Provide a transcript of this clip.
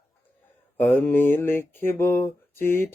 আমি লিখব চিঠি।